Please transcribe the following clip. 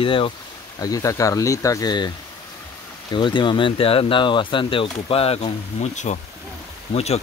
Video. Aquí está Carlita que últimamente ha andado bastante ocupada con mucho, mucho.